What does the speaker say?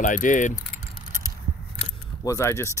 What I did was I just